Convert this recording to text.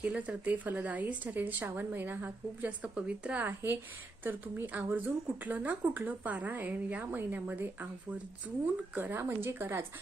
केलं तर ते फलदायीच ठरेल. श्रावण महिना हा खूप जास्त पवित्र आहे, तर तुम्ही आवर्जून कुठलं ना कुठलं पारायण या महिन्यामध्ये आवर्जून करा, म्हणजे कराच.